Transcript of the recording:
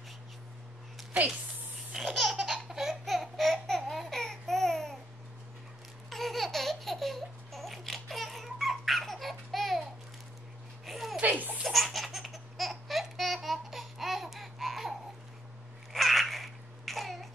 Face. Face.